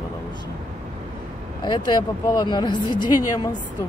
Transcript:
Уже. А это я попала на разведение мостов.